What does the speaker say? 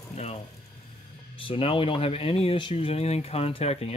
Now, so now we don't have any issues, anything contacting